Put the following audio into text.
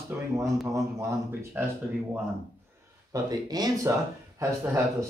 Doing 1 times 1, which has to be 1. But the answer has to have the